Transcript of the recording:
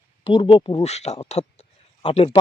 পূর্বপুরুষরা, অর্থাৎ আপনার।